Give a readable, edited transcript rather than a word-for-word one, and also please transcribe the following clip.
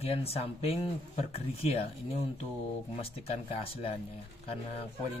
Bagian samping bergerigi ya, ini untuk memastikan keasliannya, karena koin.